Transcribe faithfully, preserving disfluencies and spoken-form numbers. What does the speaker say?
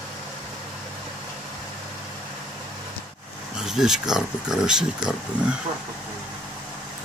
А здесь карпы, караси, карпы, да? Карпы.